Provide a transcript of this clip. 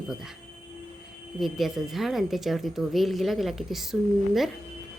बघा, विद्याचं झाड आणि त्याच्यावरती तो वेल गेला, त्याला किती सुंदर.